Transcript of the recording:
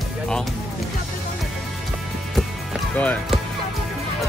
好，对。